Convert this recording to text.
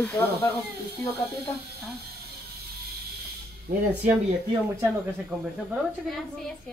¿Qué va a comprar con su pistillo, Catita? Ah. Miren, 100 billetillos, muchachos, que se convirtió. Pero chiquito. Ah, sí, es.